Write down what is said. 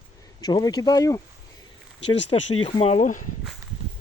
Чого викидаю? Через те, що їх мало.